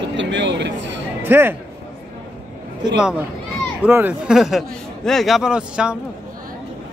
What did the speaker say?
Те. Тит мама. Буроред. Не, гапа рост чанд?